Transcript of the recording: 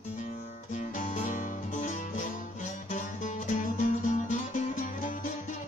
(no speech)